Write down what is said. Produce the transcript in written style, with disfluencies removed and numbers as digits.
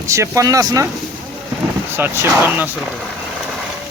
750 ना? 750 रुपये.